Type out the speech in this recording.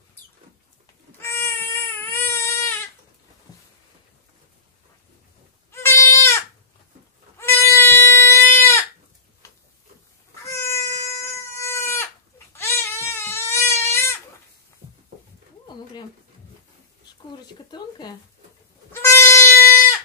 О, ну прям шкурочка тонкая.